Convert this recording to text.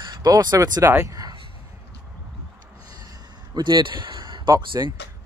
But also with today, we did boxing.